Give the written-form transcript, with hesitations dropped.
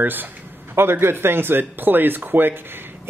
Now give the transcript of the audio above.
Other good things, it plays quick.